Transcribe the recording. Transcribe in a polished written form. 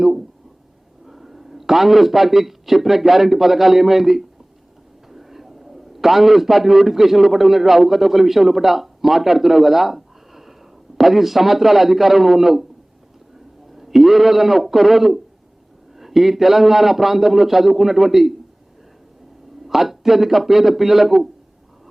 నువ్వు కాంగ్రెస్ పార్టీ చెప్పిన గ్యారంటీ పథకాలు ఏమైంది? కాంగ్రెస్ పార్టీ నోటిఫికేషన్ లోపల ఉన్నటువంటి అవకతవకల విషయం లోపల మాట్లాడుతున్నావు కదా. 10 సంవత్సరాల అధికారంలో ఉన్నావు. ఏ రోజన్నా ఒక్కరోజు ఈ తెలంగాణ ప్రాంతంలో చదువుకున్నటువంటి అత్యధిక పేద పిల్లలకు